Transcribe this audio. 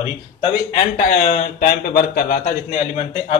तभी N time पे work कर रहा था जितने एलिमेंट थे। अब।